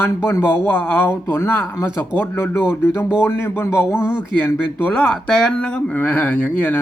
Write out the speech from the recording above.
เปิ้นบอกว่าเอาตั๋วนะมาสะกดโดดๆ อยู่ตังบนนี่ เปิ้นบอกว่าหื้อเขียนเป๋นตั๋วละแตนนะครับ อย่างเอี้ยนะ